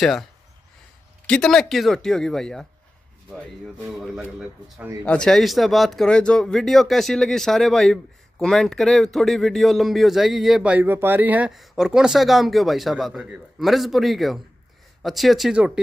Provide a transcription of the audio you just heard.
अच्छा, कितना की झोटी होगी भैया? भाई ये तो अगला अगला पूछांगे। अच्छा, इस तरह बात करो, जो वीडियो कैसी लगी सारे भाई कमेंट करें, थोड़ी वीडियो लंबी हो जाएगी। ये भाई व्यापारी हैं और कौन सा गांव के हो भाई साहब आप? मरजपुरी के हो। अच्छी अच्छी झोटी।